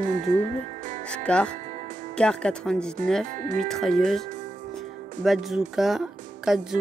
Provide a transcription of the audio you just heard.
Double, Scar, Car 99, Mitrailleuse, Bazooka, Katsu.